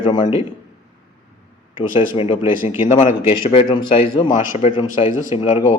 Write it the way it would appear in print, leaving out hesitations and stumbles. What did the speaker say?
Bedroom అండి. Two size window placing. కింద మనకు guest bedroom size, master bedroom size సిమిలర్గా.